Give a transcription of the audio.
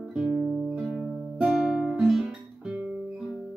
(no speech)